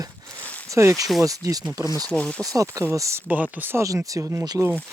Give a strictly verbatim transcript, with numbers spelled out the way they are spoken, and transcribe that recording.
Це якщо у вас дійсно промислова посадка, у вас багато саджанців, можливо.